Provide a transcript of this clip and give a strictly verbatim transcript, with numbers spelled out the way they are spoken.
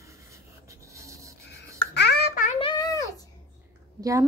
Ah, panas. Jam.